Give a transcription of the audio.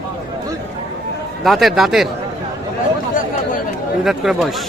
দাঁতের দুই দাঁত করে বয়স।